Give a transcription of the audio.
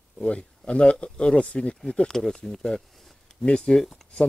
Ой, она родственник, не то что родственник, а вместе с